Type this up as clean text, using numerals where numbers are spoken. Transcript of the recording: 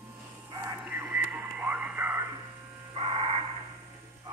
Back, you evil monsters! Back!